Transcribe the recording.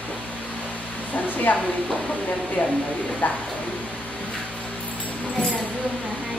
Sang xem thì cũng không đem tiền lấy để đặt. Đây là dương là hai.